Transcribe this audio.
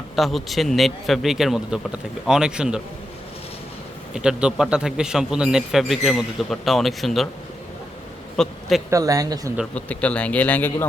হচ্ছে নেট ফ্যাব্রিকের মধ্যে দোপাট্টা থাকবে, অনেক সুন্দর। এটার দোপাট্টা থাকবে সম্পূর্ণ নেট ফ্যাব্রিকের মধ্যে, দোপাট্টা অনেক সুন্দর। প্রত্যেকটা লেহেঙ্গা সুন্দর, প্রত্যেকটা লেহেঙ্গা, এই লেহেঙ্গাগুলো।